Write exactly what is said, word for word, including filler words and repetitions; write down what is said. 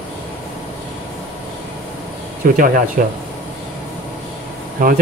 就掉下去了。然后。